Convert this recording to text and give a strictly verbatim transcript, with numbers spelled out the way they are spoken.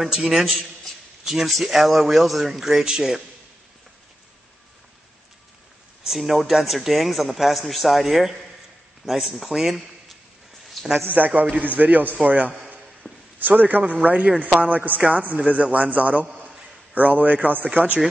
seventeen inch G M C alloy wheels that are in great shape. See no dents or dings on the passenger side here. Nice and clean. And that's exactly why we do these videos for you. So whether you're coming from right here in Fond du Lac, Wisconsin to visit Lenz Auto, or all the way across the country,